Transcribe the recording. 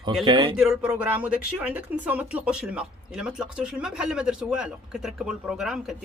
قال لكم ديروا ال programme وداكشي، وعندك تنساو ما تطلقوش الماء. الا ما طلقتوش الماء بحال ما درتو والو، كتركبوا ال programme.